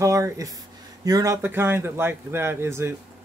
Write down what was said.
If you're not the kind that like that is a